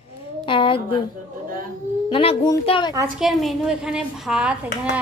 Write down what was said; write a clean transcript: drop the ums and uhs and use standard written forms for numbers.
এক দুই, না না গুনতে হবে। আজকের মেনু এখানে ভাত, এখানে।